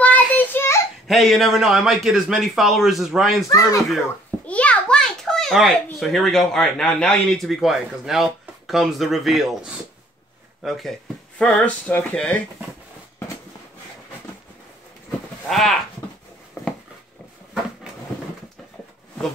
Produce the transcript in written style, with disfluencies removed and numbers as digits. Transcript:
Hey, you never know. I might get as many followers as Ryan's Toy Review. Yeah, Ryan Toy Review. All right, so here we go. All right, now you need to be quiet because now comes the reveals. Okay, first, okay. Ah! The